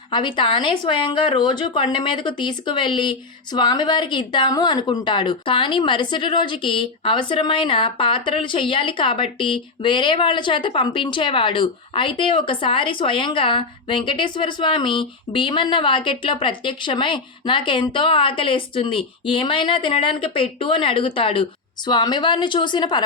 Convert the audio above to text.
అవి తానే స్వయంగా రోజు కొండ మీదకు తీసుకువెళ్ళి స్వామివారికి ఇద్దాము అనుకుంటాడు. కానీ మరుసటి రోజుకి అవసరమైన పాత్రలు చెయ్యాలి కాబట్టి వేరే వాళ్ళ చేత పంపించేవాడు. అయితే ఒకసారి స్వయంగా వెంకటేశ్వర స్వామి భీమన్న వాకిట్లో ప్రత్యక్షమై నాకెంతో ఆకలేస్తుంది, ఏమైనా తినడానికి పెట్టు అని అడుగుతాడు. స్వామివారిని చూసిన